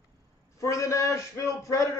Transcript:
For the Nashville Predators,